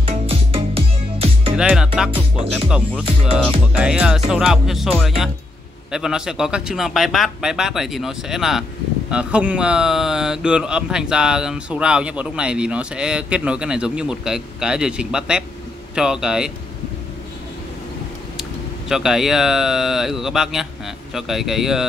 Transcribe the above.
Thì đây là tác dụng của cái cổng của cái surround processor đấy nhá. Đấy, và nó sẽ có các chức năng bypass. Bypass này thì nó sẽ là không đưa âm thanh ra surround nhé. Vào lúc này thì nó sẽ kết nối cái này giống như một cái điều chỉnh bass tép cho cái ấy của các bác nhé. Cho cái.